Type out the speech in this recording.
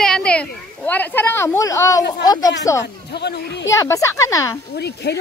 안 돼. 사랑아, 물, 옷 없어. 저거는 우리 야, basa ka na. 우리.